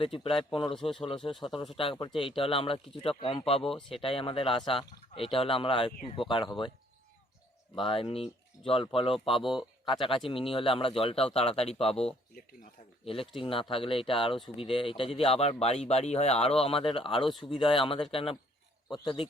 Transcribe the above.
প্রায় 1500, 1600, 1700 টাকা পড়ছে। এইটা হলে আমরা কিছুটা কম পাবো, সেটাই আমাদের আশা। এটা হলে আমরা আরেকটু উপকার হবে, বা এমনি জল ফলও পাবো। কাছাকাছি মিনি হলে আমরা জলটাও তাড়াতাড়ি পাবো। ইলেকট্রিক না থাকলে এটা আরও সুবিধে। এটা যদি আবার বাড়ি বাড়ি হয়, আরও আমাদের আরও সুবিধা হয় আমাদের, কেন অত্যাধিক।